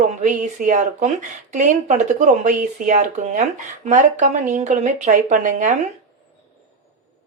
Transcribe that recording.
ரொம்பவே ஈஸியாக இருக்கும், க்ளீன் பண்ணுறதுக்கும் ரொம்ப ஈஸியாக இருக்குங்க. மறக்காமல் நீங்களுமே ட்ரை பண்ணுங்கள்.